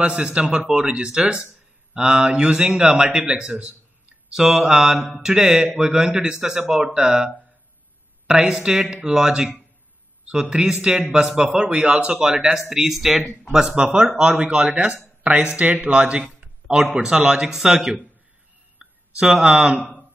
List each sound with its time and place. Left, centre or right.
0.0 s speech: right